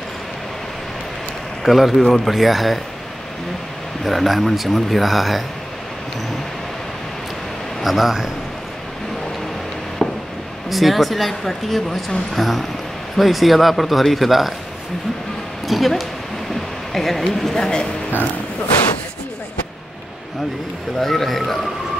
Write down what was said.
Colour भी बहुत बढ़िया है, जरा डायमंड चमक भी रहा है, अदा है। इसी पर से लाइट पड़ती है, बहुत चमकता है। हाँ भाई, इसी अदा पर तो हरी फिदा है। ठीक है भाई, अगर हरी फिदा है हाँ तो भाई। हाँ जी, फिदा ही रहेगा।